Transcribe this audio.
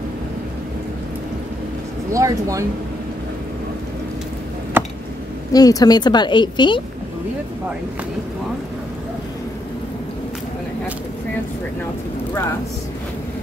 It's a large one. Yeah, you told me it's about 8 feet? I believe it's about 8 feet long. I'm going to have to transfer it now to the grass.